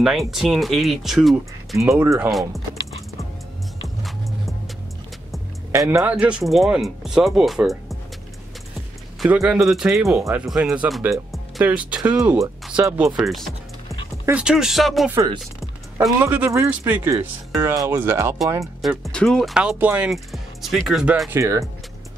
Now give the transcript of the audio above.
1982 motorhome. And not just one subwoofer. If you look under the table, I have to clean this up a bit. There's two subwoofers. There's two subwoofers. And look at the rear speakers. They're, what is it, Alpine? There are two Alpine speakers back here.